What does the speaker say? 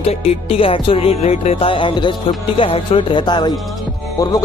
80 का headshot rate रहता है एंड गाइस 50 का हेडशॉट रेट रहता है भाई। और वो।